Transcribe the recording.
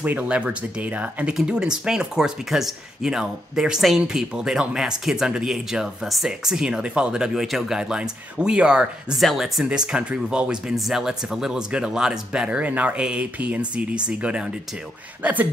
Way to leverage the data, and they can do it in Spain, of course, because, you know, they're sane people. They don't mask kids under the age of 6. You know, they follow the WHO guidelines. We are zealots in this country. We've always been zealots. If a little is good, a lot is better, and our AAP and CDC go down to 2. That's a